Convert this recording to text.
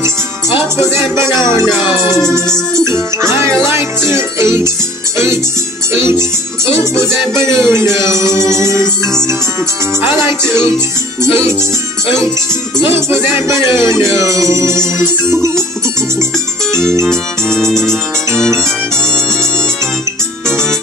Apples and bananas. I like to eat, eat, eat apples and bananas. I like to eat, eat, eat apples and bananas.